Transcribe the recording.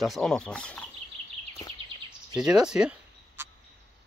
Da ist auch noch was. Seht ihr das hier?